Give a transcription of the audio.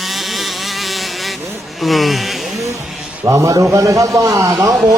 เรามาดูกันนะครับว่าน้องโบ